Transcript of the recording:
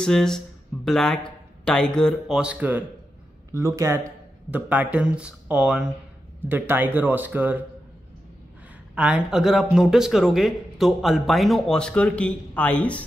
This is black tiger oscar. Look at the patterns on the tiger oscar. And अगर आप notice करोगे तो albino Oscar की eyes.